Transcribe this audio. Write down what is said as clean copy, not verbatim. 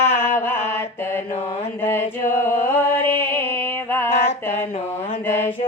વાત નોંધજો રે, વાત નોંધજો.